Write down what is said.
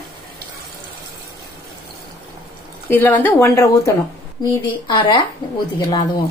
இதுல வந்து 1.5 ஊற்றணும், மீதி அரை ஊற்றிக்கலாம். அதுவும்.